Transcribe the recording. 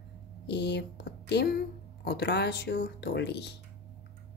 І потім одразу долі.